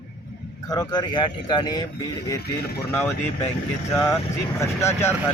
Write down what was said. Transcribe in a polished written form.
खरोखर या ठिकाणी बीड येथील पूर्णावधी बँकेचा जी भ्रष्टाचार झाला.